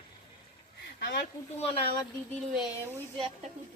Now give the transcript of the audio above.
আমার কুটুমো না, আমার দিদির মেয়ে, ওই যে একটা কুটুম।